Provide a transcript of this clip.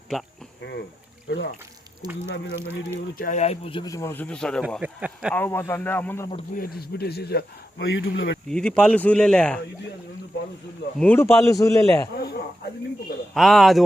ఇట్లా. కూర్చుందా మీరంతా నీట్గా ఎవరు అయిపోయి చూపించి మనం చూపిస్తాడేమో. ఆవు పోతుందే, ఆ ముందర పట్టు పోయి తీసి పెట్టేసి యూట్యూబ్లో పెట్టి. ఇది పాలు సూలేలే. ఇది అది రెండు పాలు సూళ్ళు. మూడు పాలు సూలేలే. అది నింపు కదా. అది.